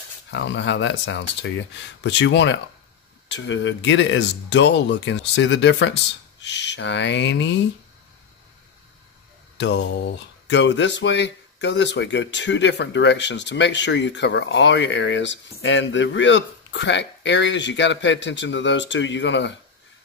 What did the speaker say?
I don't know how that sounds to you, but you want it to get it as dull looking. See the difference? Shiny, dull. Go this way, go this way, go two different directions to make sure you cover all your areas. And the real crack areas, you got to pay attention to those two. You're going to